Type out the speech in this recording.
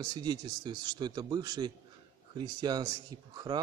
Свидетельствует, что это бывший христианский храм.